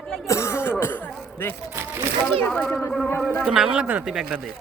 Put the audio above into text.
বিজয়ী হবে। দে। তো নাম লাগবে না, তুই ব্যাগটা দে।